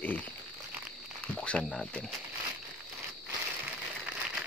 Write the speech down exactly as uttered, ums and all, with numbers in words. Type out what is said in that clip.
A. Buksan natin.